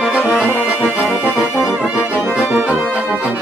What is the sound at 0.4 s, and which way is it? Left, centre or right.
Music, left.